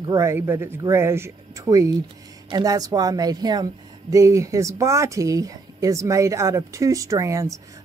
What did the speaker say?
Gray, but it's Greige tweed, and that's why I made him. His body is made out of two strands.